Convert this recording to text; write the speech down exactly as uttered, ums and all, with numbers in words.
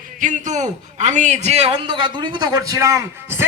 কিন্তু আমি যে অন্ধকার দূরীভূত করছিলাম।